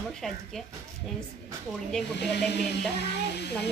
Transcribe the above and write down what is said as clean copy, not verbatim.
ഷാജിക്ക് ഞാൻ സ്കൂളിന്റെയും കുട്ടികളുടെയും പേരിൽ നന്ദി.